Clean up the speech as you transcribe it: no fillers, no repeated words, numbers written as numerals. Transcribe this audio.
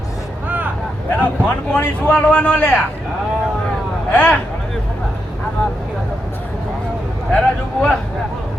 એનો ફોન પોણી શું આલવાનો લે? હે, હે રાજુ બુઆ?